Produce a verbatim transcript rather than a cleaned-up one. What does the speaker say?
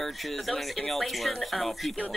Churches and anything else works about people. You know,